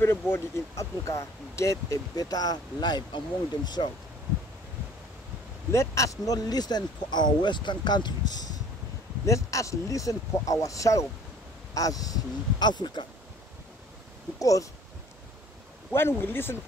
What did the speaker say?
Everybody in Africa get a better life among themselves. Let us not listen for our Western countries. Let us listen for ourselves as African. Because when we listen